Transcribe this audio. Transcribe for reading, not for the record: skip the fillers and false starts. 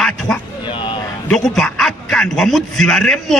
Atwa ndokubva akandwa mudziva remoto.